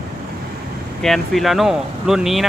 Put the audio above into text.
แกนฟิลาโนรุ่นนี้นะ